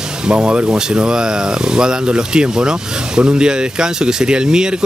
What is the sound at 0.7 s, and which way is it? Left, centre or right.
Speech, centre.